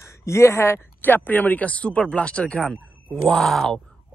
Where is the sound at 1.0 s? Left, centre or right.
Left.